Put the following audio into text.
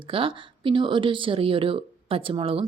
പിന്നെ ഒരു ചെറിയൊരു പച്ചമുളകും.